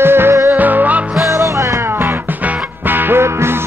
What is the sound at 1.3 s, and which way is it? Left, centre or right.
Music, right.